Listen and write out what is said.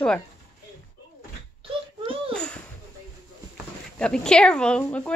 Sure. Kick me. Gotta be careful. Look where.